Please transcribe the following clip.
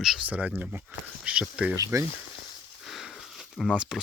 Що в середньому ще тиждень. У нас.